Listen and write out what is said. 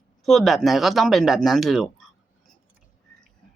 พูดแบบไหนก็ต้องเป็นแบบนั้นสิลูก